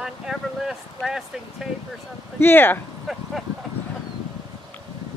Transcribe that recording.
On everlasting tape or something? Yeah.